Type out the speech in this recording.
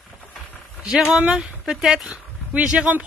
Jérôme, peut-être. Oui, Jérôme.